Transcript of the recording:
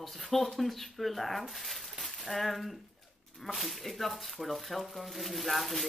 Als de volgende spullen aan. Maar goed, ik dacht, voor dat geld kan ik het niet laten liggen.